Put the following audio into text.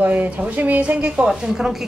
자부심이 생길 것 같은 그런.